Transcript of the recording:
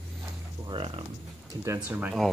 Or condenser mic. Oh,